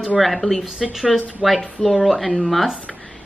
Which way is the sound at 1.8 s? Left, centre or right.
Centre.